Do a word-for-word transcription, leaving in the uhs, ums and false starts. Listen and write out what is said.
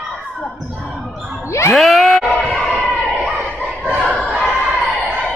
Yeah!